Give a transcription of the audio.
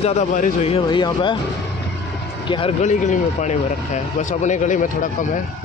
ज़्यादा बारिश हुई है भाई यहाँ पे कि हर गली गली में पानी भर रखा है, बस अपने गली में थोड़ा कम है।